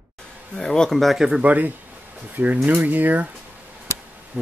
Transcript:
All right, welcome back, everybody. If you're new here,